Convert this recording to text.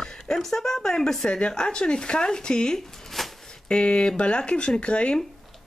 הם סבבה, הם בסדר, עד שנתקלתי בלקים שנקראים.